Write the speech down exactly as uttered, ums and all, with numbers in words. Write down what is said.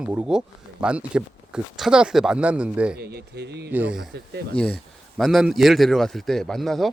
모르고 만 이렇게 그 찾아갔을 때 만났는데 예, 얘 데리러 예. 갔을 때 예, 만난 얘를 데려갔을 때 만나서.